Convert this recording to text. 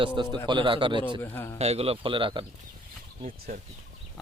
আস্তে আস্তে ফলের আকার নিচ্ছে। হ্যাঁ, এগুলো ফলের আকার নিচ্ছে আর কি।